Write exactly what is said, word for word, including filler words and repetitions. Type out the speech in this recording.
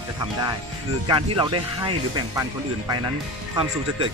จะทำได้ คือการที่เราได้ให้หรือแบ่งปันคนอื่นไปนั้น ความสุขจะเกิด